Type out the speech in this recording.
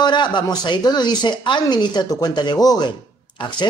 Ahora vamos a ir donde dice administra tu cuenta de Google. Accedemos.